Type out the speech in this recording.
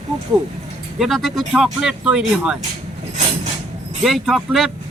Cocoa, যেটা থেকে chocolate তৈরি হয়, যেই চকলেট।